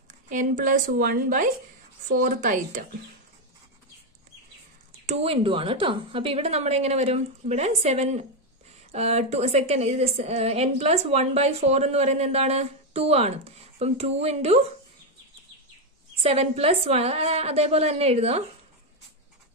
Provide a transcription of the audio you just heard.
N plus one by fourth item 2 into ആണ് കേട്ടോ. അപ്പൊ ഇവിടെ നമ്മുടെ എങ്ങനെ വരും? ഇവിടെ 7 2 second n plus 1 by 4 എന്ന് പറയുന്നത് എന്താണ്? 2 ആണ്. അപ്പം 2 into 7 plus 1 അതേപോലെ തന്നെ എഴുതാം.